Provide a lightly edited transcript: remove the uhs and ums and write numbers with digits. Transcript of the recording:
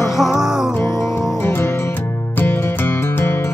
Home.